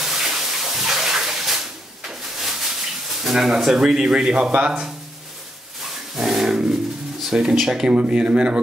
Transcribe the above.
And then that's a really, really hot bath. So you can check in with me in a minute. We're